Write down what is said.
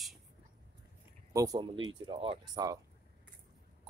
Both of them lead to the Arkansas.